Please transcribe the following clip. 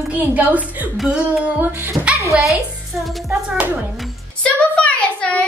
And ghosts, boo. Anyways, so that's what we're doing. So before I get started,